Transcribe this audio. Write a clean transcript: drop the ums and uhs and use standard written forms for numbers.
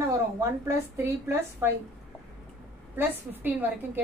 வரும்? 1 + 3 + 5 + 15 வரைக்கும்.